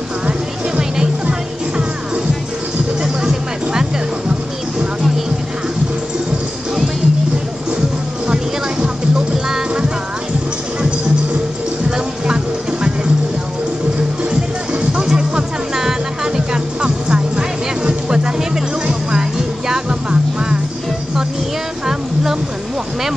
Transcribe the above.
ค่ะที่เชียงใหม่ไนท์ซาฟารีค่ะ ก็คือเมืองเชียงใหม่เป็นบ้านเกิดของน้องมีนของเรานั่นเองนะคะ ตอนนี้กำลังทำเป็นรูปเป็นร่างนะคะ เริ่มปั่นกันอย่างมันเลยทีเดียว ต้องใช้ความชำนาญนะคะ ในการปั่นสายไหมเนี่ยกว่าจะให้เป็นลูกออกมานี่ยากลำบากมาก ตอนนี้นะคะเริ่มเหมือนหมวกแม่